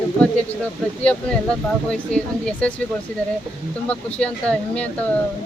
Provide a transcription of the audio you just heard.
ಉಪಾಧ್ಯಕ್ಷರು, ಪ್ರತಿಯೊಬ್ಬರು ಎಲ್ಲ ಭಾಗವಹಿಸಿ ಒಂದು ಯಶಸ್ವಿಗೊಳಿಸಿದ್ದಾರೆ. ತುಂಬ ಖುಷಿ ಅಂತ, ಹೆಮ್ಮೆ ಅಂತ.